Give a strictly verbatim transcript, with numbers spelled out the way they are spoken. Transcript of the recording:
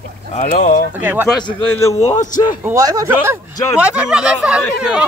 Hello? You're Okay, what- practically in the water. What if I drop the, what if I John, do not drop the phone in the make a